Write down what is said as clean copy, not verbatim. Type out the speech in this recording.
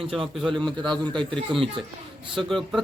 ऑफिसवाले म्हणतात अजून काहीतरी कमीच आहे सगळं.